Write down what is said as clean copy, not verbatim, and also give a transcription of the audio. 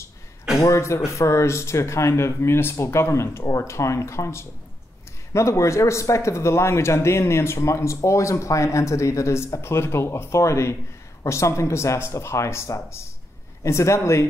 a word that refers to a kind of municipal government or town council. In other words, irrespective of the language, Andean names for mountains always imply an entity that is a political authority or something possessed of high status. Incidentally,